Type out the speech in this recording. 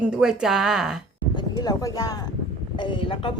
ด้วยจ้า วันนี้เราก็ย่าง แล้วก็